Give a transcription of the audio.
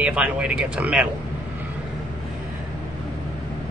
Need to find a way to get some metal.